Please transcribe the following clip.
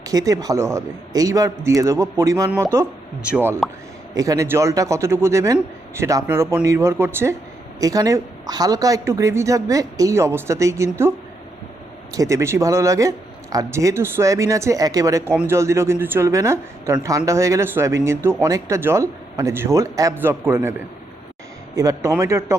খেতে ভালো হবে। এইবার দিয়ে দেবো পরিমাণ মতো জল। এখানে জলটা কতটুকু দেবেন সেটা আপনার ওপর নির্ভর করছে। এখানে হালকা একটু গ্রেভি থাকবে, এই অবস্থাতেই কিন্তু খেতে বেশি ভালো লাগে। আর যেহেতু সয়াবিন আছে, একেবারে কম জল দিলেও কিন্তু চলবে না, কারণ ঠান্ডা হয়ে গেলে সয়াবিন কিন্তু অনেকটা জল মানে ঝোল অ্যাবজর্ব করে নেবে। এবার টমেটোর টক।